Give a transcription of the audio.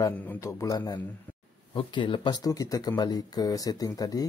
untuk bulanan. Okey, lepas tu kita kembali ke setting tadi.